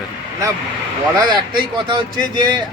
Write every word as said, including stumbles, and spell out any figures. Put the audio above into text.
না, বলার একটাই কথা হচ্ছে যে।